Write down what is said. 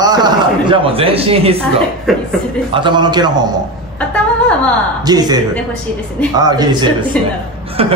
ああ、じゃあもう全身必須だ。はい、必須です。頭の毛の方も。頭はまあギリセーフ。てほしいですね。ああ、ギリセーフですね。